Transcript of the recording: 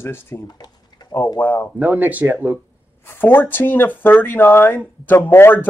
This team. Oh, wow. No Knicks yet, Luke. 14 of 39, DeMar.